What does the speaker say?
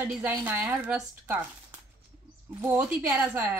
Design आया है rust का, बहुत ही प्यारा सा है।